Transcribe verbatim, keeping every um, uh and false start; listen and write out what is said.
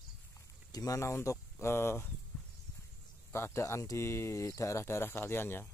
Gimana untuk eh, keadaan di daerah-daerah kalian ya?